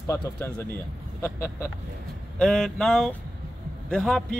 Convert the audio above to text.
Part of Tanzania. Now, the happy.